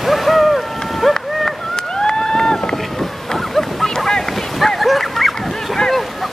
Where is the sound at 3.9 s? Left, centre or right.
Left.